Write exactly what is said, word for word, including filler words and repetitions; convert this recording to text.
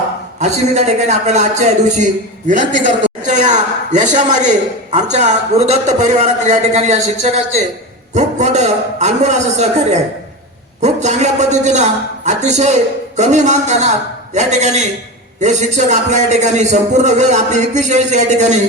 अशी मी त्या ठिकाणी आपल्याला आजच्या या दिवशी विनंती करतो. त्यांच्या या यशामागे आमच्या गुरुदत्त परिवारातील या ठिकाणी या शिक्षकांचे खूप मोठं अनमोल असं सहकार्य आहे. खूप चांगल्या पद्धतीनं अतिशय कमी मानधनात या ठिकाणी हे शिक्षक आपल्या या ठिकाणी संपूर्ण वेळ आपली इफिशियन्सी या ठिकाणी.